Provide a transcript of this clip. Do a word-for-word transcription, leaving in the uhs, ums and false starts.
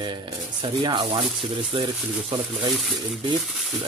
سريع أو علي اكسبريس Direct اللي بيوصلك لغاية البيت. يبقى.